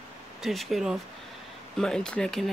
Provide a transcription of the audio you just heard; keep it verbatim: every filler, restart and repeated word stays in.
Turn straight off my internet connection.